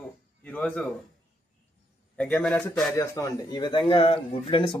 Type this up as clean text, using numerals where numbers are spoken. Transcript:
ఈరోజు egg amino acid తయారు చేస్తామండి. ఈ విధంగా గుడ్లని.